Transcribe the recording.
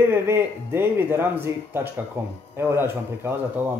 www.davidramsey.com. Evo ja ću vam prikazati ova.